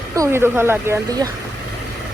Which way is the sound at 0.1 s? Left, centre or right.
Centre.